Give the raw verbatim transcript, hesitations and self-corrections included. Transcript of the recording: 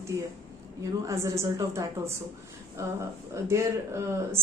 है you know as a result of that also there.